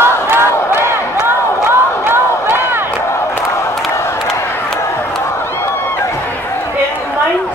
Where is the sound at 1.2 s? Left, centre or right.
Right.